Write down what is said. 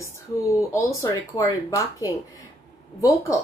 Who also recorded backing vocal.